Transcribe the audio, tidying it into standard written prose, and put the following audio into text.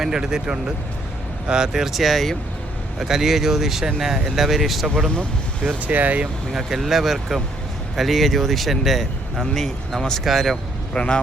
എടുത്തിട്ടുണ്ട്. തീർച്ചയായും കലിയുഗ ജ്യോതിഷനെ എല്ലാവരും ഇഷ്ടപ്പെടുന്നു. തീർച്ചയായും നിങ്ങൾക്കെല്ലാവർക്കും കലിയുഗ ജ്യോതിഷന്റെ നന്ദി, നമസ്കാരം, പ്രണാമം.